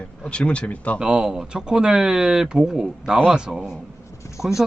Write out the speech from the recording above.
질문 재밌다. 첫콘을 보고 나와서 콘서트.